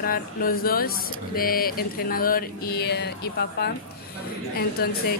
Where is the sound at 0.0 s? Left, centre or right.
Left.